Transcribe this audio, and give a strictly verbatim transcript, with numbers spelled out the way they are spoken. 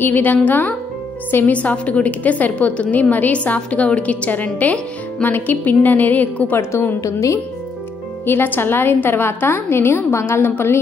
ఈ విధంగా సెమీ సాఫ్ట్గా ఉడికితే సరిపోతుంది. మరీ సాఫ్ట్గా ఉడికిచ్చారంటే మనకి పిండి అనేది ఎక్కువ పడుతూ ఉంటుంది. ఇలా చల్లారిన తర్వాత నేను బంగాళదుంపల్ని